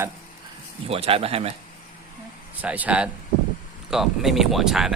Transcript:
มีหัวชาร์จมาให้ไหม สายชาร์จ ก็ไม่มีหัวชาร์จนะ